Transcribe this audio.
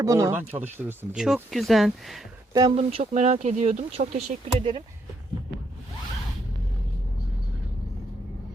Bunu. Oradan çalıştırırsınız. Evet. Çok güzel. Ben bunu çok merak ediyordum. Çok teşekkür ederim.